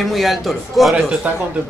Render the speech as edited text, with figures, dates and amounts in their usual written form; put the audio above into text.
Es muy alto los costos. Ahora esto está contemplado.